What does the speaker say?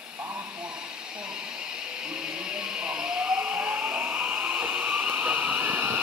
Bound for Stonecrest will be moving from platform.